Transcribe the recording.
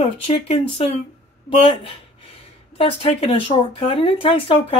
Of chicken soup, but that's taking a shortcut, and it tastes okay.